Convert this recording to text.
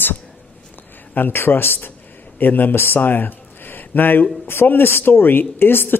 And trust in the Messiah. Now, from this story, is the